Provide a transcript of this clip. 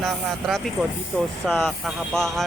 Ng trapiko dito sa kahabaan.